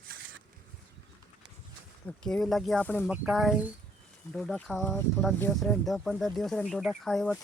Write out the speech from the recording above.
તો કેવી લાગી આપણી મકાઈ? ડોડા ખાવા થોડાક દિવસ રહીને, 10-15 દિવસ રહીને ડોડા ખાવા એવા.